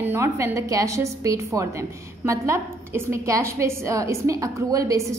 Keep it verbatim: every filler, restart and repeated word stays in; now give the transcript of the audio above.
And not when the cash is paid for them. मतलब इसमें cash base, इसमें accrual basis.